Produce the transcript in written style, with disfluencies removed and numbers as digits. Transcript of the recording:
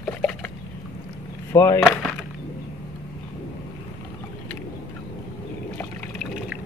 5.